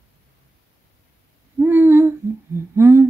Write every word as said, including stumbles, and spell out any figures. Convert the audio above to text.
Mm-hmm.